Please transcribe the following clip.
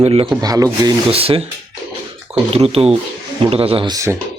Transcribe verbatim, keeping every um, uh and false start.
আলহামদুলিল্লাহ খুব ভালো গেইন করছে, খুব দ্রুত মোটা তাজা হচ্ছে।